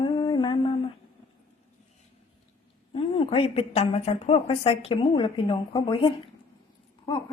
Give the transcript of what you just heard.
เอ้ย มา มา มา ข้อยไปตำว่าซั่น ผัวข้อยใส่เขียบหมูแล้วพี่น้อง ข้อยบ่เห็น ผัวข้